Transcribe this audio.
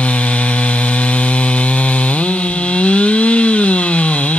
(no speech)